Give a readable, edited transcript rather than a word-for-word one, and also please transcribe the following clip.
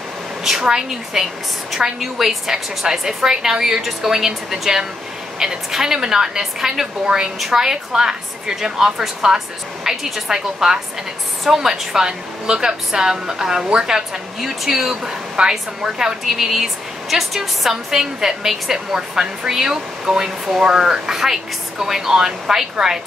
Try new things. Try new ways to exercise. If right now you're just going into the gym and it's kind of monotonous, kind of boring, try a class if your gym offers classes. I teach a cycle class and it's so much fun. Look up some workouts on YouTube, buy some workout DVDs. Just do something that makes it more fun for you. Going for hikes, going on bike rides.